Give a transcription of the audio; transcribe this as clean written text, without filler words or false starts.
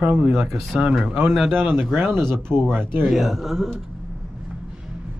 Probably like a sunroom. Oh, now down on the ground is a pool right there. Yeah. Uh-huh.